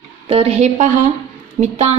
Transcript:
तर हे पहा, मी.